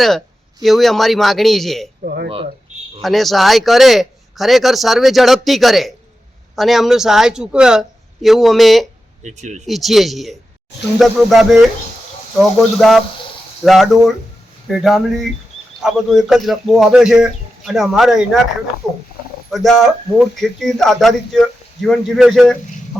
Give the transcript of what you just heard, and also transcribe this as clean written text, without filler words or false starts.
એવી અમારી માગણી છે. અને સહાય કરે, ખરેખર સર્વે ઝડપથી કરે અને અમને સહાય ચૂકવે એવું અમે ઈચ્છીએ છીએ. સુંદરપુર ગામે ચોગોદ ગામ, લાડોલ, પેઢામલી, આ બધું એક જ રકબો આવે છે અને અમારે એના ખેડૂતો બધા મૂળ ખેતી આધારિત જીવન જીવે છે.